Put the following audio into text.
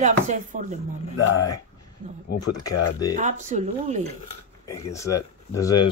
Upset for the moment. No. We'll put the card there. Absolutely. Because that deserves.